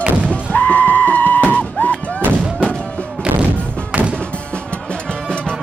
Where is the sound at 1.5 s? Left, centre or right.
Left.